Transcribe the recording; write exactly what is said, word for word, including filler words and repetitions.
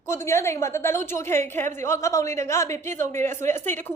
ကိုသူများနိုင်ငံမှာတသက်လုံးကျွန်ခံခံပါစေ။အော်ငါ့မောင်လေးနဲ့ငါအမေပြည့်စုံနေတယ်ဆိုတဲ့စိတ်တစ်ခု။